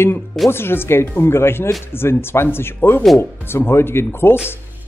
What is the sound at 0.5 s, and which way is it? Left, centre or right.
Speech, left.